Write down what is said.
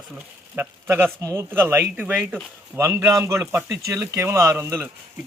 అసలు మెత్తగా స్మూత్గా light weight 1 gram gold పట్టు చీరలు కేవలం 600.